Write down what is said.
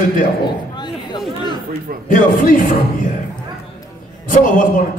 The devil, he'll flee from you. Some of us want to.